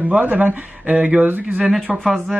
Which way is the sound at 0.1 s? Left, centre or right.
Right.